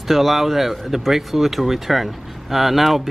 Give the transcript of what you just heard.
To allow the brake fluid to return. Now